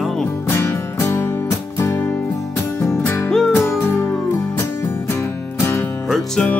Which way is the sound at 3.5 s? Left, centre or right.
Left.